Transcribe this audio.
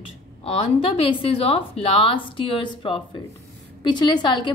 On the basis of last year's profit, पिछले साल के।